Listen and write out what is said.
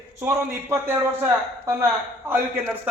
ಸುಮಾರು ಒಂದು 22 ವರ್ಷ ತನ್ನ ಆಳ್ವಿಕೆ ನಡೆಸ್ತಾರೆ.